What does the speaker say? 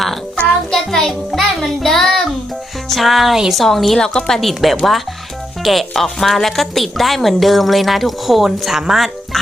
เราจะใส่ได้เหมือนเดิม ใช่ ซองนี้เราก็ประดิษฐ์แบบว่า แกะออกมาแล้วก็ติดได้เหมือนเดิมเลยนะทุกคนสามารถ